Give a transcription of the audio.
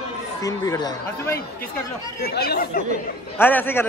Scene बिगड़ जाएगा। भाई किस कर लो। अरे ऐसे कर।